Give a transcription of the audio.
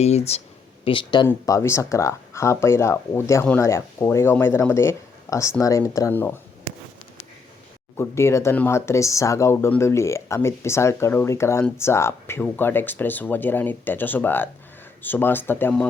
Piston 2211 हा पैरा उद्या होणाऱ्या कोरेगाव मैदानामध्ये असणार आहे मित्रांनो. गुड्डी रतन म्हात्रे, सागाव डोंबिवली, अमित पिसाळ कडवलीकरांचा फ्युकाट एक्सप्रेस वजीर आणि त्याच्यासोबत सुभाष तात्या.